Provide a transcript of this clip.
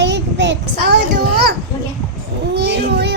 ಬೇಕು. ಹೌದು, ನೀವು.